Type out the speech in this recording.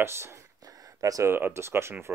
That's a discussion for